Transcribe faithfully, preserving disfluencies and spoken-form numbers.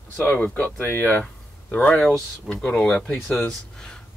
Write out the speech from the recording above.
So we've got the, uh, the rails, we've got all our pieces.